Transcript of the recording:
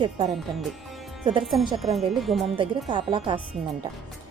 చెప్పారంటండి. సుదర్శన చక్రం వెళ్ళి గుమ్మం దగ్గర కాపలా కాస్తుందంట.